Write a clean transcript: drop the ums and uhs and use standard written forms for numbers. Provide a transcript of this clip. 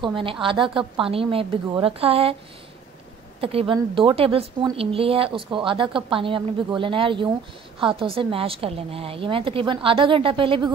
को मैंने आधा कप पानी में भिगो रखा है। तकरीबन 2 टेबलस्पून इमली है, उसको आधा कप पानी में आपने भिगो लेना है और यूं हाथों से मैश कर लेना है। ये मैंने तकरीबन आधा घंटा पहले भिगो।